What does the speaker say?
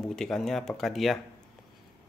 Membuktikannya apakah dia.